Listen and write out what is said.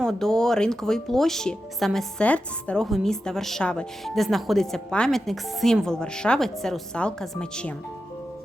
До Ринкової площі, саме серце старого міста Варшави, де знаходиться пам'ятник, символ Варшави – це русалка з мечем.